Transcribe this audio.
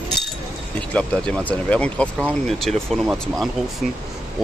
Ich glaube, da hat jemand seine Werbung draufgehauen, eine Telefonnummer zum Anrufen.